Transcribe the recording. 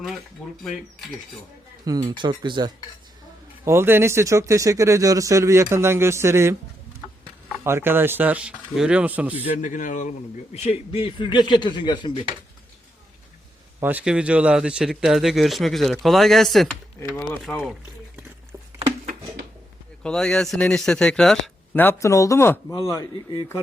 Kurutmaya geçti o. Çok güzel. Oldu enişte, çok teşekkür ediyoruz. Şöyle bir yakından göstereyim. Arkadaşlar, görüyor musunuz? Üzerindekini alalım onu. Bir süzgeç getirsin gelsin bir. Başka videolarda, içeriklerde görüşmek üzere. Kolay gelsin. Eyvallah, sağ ol. Kolay gelsin enişte tekrar. Ne yaptın, oldu mu? Vallahi.